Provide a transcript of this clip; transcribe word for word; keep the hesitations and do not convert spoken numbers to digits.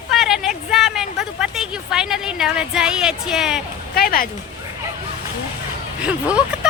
Paper and exam and બધું પતી ગયું ફાઇનલી, ને હવે જઈએ છીએ કઈ બાજુ? ભૂખ તો.